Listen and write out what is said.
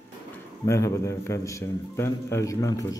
Merhaba değerli kardeşlerim, ben Ercüment Hoca.